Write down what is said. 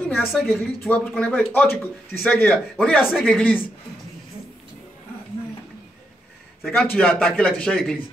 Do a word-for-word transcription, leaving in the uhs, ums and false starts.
Mais il y a cinq églises, tu vois, parce qu'on est pas. Oh, tu, tu sais qu'il y a. On est à cinq églises. C'est quand tu es attaqué là, tu cherches l'église.